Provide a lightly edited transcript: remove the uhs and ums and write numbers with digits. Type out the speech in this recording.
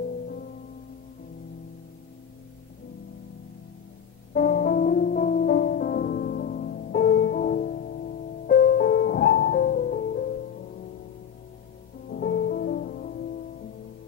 (no speech)